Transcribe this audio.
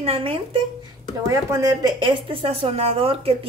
Finalmente le voy a poner de este sazonador que